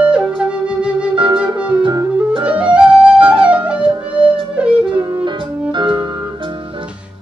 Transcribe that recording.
(no speech)